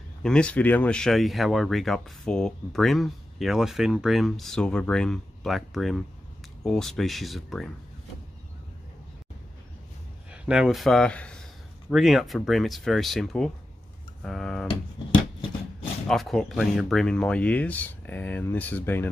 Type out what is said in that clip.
In this video I'm going to show you how I rig up for bream, yellowfin bream, silver bream, black bream, all species of bream. Now with rigging up for bream, it's very simple. I've caught plenty of bream in my years, and this has been